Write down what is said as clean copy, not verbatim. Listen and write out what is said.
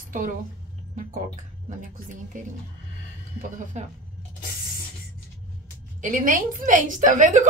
Estourou uma coca na minha cozinha inteirinha. Culpa do Rafael. Ele nem desmente, tá vendo?